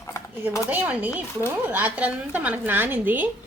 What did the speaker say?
ఇది ఉదయం అండి, ఇప్పుడు రాత్రంతా మనకు నానింది.